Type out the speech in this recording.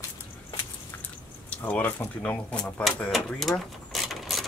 Ahora continuamos con la parte de arriba.